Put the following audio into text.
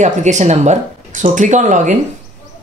Application number. So click on login.